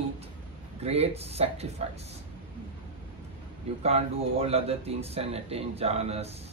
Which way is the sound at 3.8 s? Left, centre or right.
Centre.